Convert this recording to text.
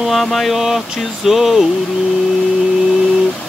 Há maior tesouro.